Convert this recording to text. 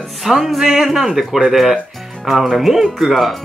3000円なんでこれで、文句が